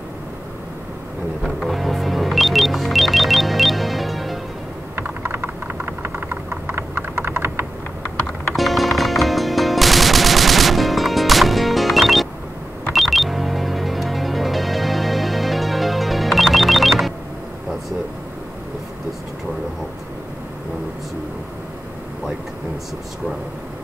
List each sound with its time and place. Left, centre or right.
1.4 s music: centre
4.9 s a sound: right
8.5 s machine gun: centre
12.9 s music: centre